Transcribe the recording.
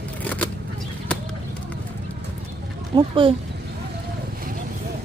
Mất bự.